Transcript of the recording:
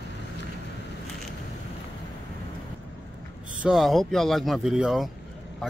So I hope y'all like my video. I